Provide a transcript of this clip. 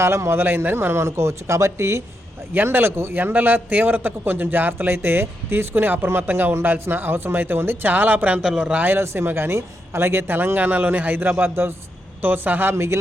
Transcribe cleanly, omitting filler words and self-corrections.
మొదలైందని మనం అనుకోవచ్చు. కాబట్టి ఎండల తీవ్రతకు కొంచెం జాగ్రత్తలు అయితే తీసుకుని అప్రమత్తంగా ఉండాల్సిన అవసరం అయితే ఉంది. చాలా ప్రాంతాల్లో రాయలసీమ కానీ, అలాగే తెలంగాణలోని హైదరాబాద్తో సహా మిగిలిన.